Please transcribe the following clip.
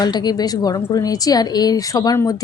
জলটাকে বেশ গরম করে নিয়েছি। আর এর সবার মধ্যে।